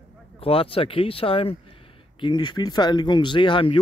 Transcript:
Croatia Griesheim gegen die Spielvereinigung Seeheim.